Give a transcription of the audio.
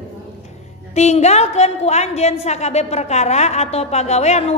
Tinggalkeun ku anjeun sakabeh perkara atau pagawean nu.